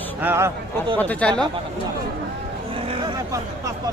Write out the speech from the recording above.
কত চাইলো?